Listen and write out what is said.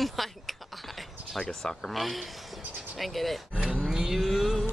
My gosh. Like a soccer mom? I get it. And you.